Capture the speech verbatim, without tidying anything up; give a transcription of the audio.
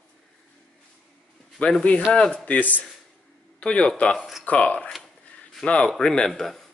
When we have this Toyota car, now remember,